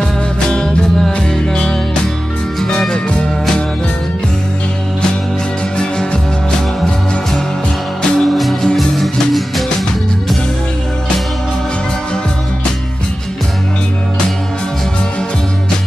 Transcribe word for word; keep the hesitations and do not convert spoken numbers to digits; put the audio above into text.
Da da da da da da da da.